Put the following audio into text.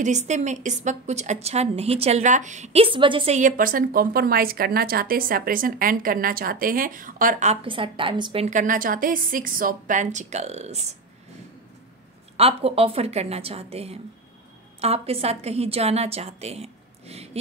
रिश्ते में इस वक्त कुछ अच्छा नहीं चल रहा, इस वजह से ये पर्सन कॉम्प्रोमाइज करना चाहते हैं, सेपरेशन एंड करना चाहते हैं और आपके साथ टाइम स्पेंड करना चाहते हैं। Six of pentacles आपको ऑफर करना चाहते हैं, आपके साथ कहीं जाना चाहते हैं।